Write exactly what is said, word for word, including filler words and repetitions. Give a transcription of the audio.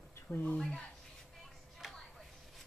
Between.